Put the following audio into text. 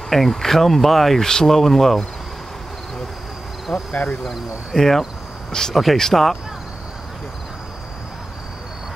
And come by slow and low. Oh, battery's running low. Yeah. Okay, stop.